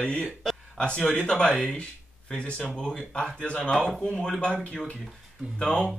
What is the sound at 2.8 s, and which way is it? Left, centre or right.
Speech, centre.